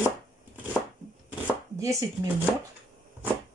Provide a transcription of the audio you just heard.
10 минут.